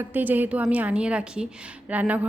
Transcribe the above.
যেহেতু আমি আনিয়ে রাখি রান্নাঘর।